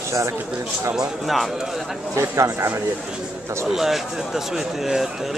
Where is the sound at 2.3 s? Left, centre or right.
Right.